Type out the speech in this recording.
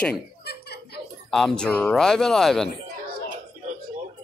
I'm Driving Ivan.